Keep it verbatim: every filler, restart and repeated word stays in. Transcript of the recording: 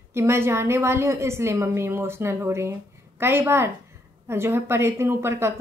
कि मैं जाने वाली हूँ इसलिए मम्मी इमोशनल हो रही हैं। कई बार जो है परेतिन ऊपर का।